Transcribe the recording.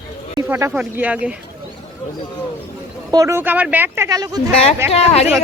ফটাফট গিয়ে আগে পড়ুক। আমার ব্যাগটা গেল কোথায়? ব্যাগটা হারিয়ে।